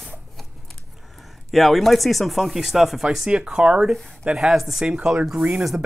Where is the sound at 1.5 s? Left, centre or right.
Centre.